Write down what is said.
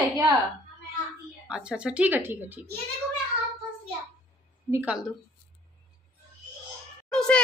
है क्या? अच्छा अच्छा ठीक है ठीक है ठीक है। ये देखो मेरा हाथ फंस गया। निकाल दो उसे।